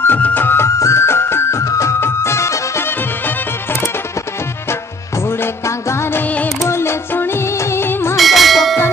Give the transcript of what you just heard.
कूड़े कांगारे बोले सुनी।